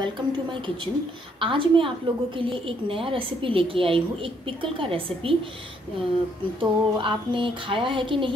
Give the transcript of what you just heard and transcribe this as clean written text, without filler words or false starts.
Welcome to my kitchen. आज मैं आप लोगों के लिए एक नया रेसिपी लेके आई हूँ, एक पिकल का रेसिपी। तो आपने खाया है कि नहीं?